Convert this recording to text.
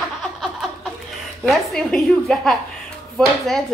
Let's see what you got for Santa.